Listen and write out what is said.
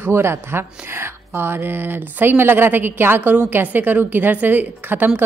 हो रहा था और सही में लग रहा था कि क्या करूं, कैसे करूं, किधर से ख़त्म।